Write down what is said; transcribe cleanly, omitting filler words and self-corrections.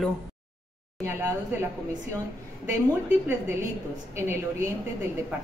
Señalados de la comisión de múltiples delitos en el oriente del departamento.